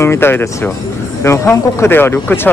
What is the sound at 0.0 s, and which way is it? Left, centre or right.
Speech, centre.